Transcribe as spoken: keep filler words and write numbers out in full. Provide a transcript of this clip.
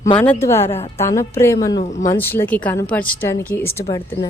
మన ద్వారా తన ప్రేమను మనుషులకి కనపరచడానికి ఇష్టపడుతున్నాడు.